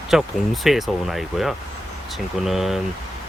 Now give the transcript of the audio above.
직접 공수해서 온 아이고요. 친구는.